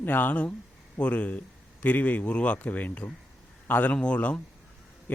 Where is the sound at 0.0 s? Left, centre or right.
Left.